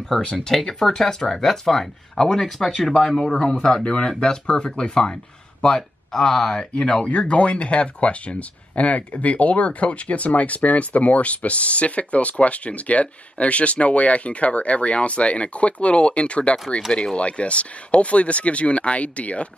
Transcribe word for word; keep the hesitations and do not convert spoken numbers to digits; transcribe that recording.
Person. Take it for a test drive. That's fine. I wouldn't expect you to buy a motorhome without doing it. That's perfectly fine. But, uh, you know, you're going to have questions. And uh, the older a coach gets, in my experience, the more specific those questions get. And there's just no way I can cover every ounce of that in a quick little introductory video like this. Hopefully this gives you an idea.